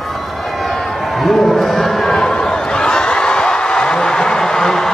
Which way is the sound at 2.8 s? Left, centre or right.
Left.